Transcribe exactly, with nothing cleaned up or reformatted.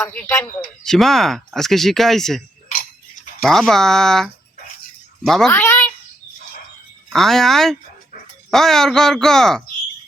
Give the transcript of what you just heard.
সীমা আজকে শিখা আইছে। বাবা বাবা আয় আয়, ওই অর্ক অর্ক।